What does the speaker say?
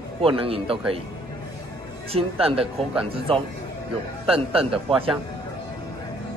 或冷饮都可以。清淡的口感之中有淡淡的花香。